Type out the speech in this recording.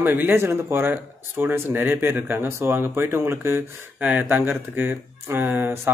நம்ம வில்லேஜ்லேருந்து போகிற ஸ்டூடெண்ட்ஸ் நிறைய பேர் இருக்காங்க. ஸோ அங்கே போயிட்டு உங்களுக்கு தங்கறதுக்கு,